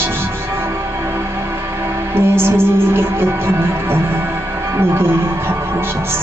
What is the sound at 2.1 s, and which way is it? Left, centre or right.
Music, right.